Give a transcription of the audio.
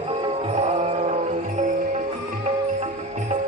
(no speech)